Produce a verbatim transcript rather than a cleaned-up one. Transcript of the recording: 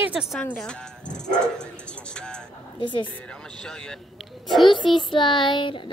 Here's the song though. This is Toosie Slide.